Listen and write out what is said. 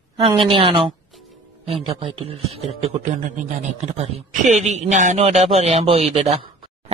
അങ്ങനെയാണോ? എന്റെ വയറ്റിലൊരു സിഗരറ്റ് കുട്ടിയുണ്ടെന്ന് ഞാൻ എങ്ങനെ പറയും? ശരി, ഞാനും അതാ പറയാൻ പോയതടാ.